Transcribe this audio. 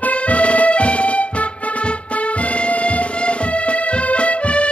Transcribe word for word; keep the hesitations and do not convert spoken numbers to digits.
(no speech)